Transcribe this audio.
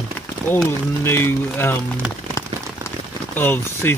All of the new of